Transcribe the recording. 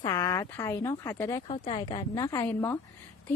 ษาไทยเนาะค่ะจะได้เข้าใจกันนะคะเห็นมั้ย